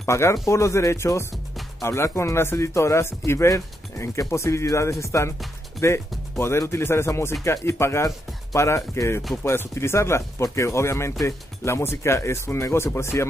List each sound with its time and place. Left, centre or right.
0.0 s speech: left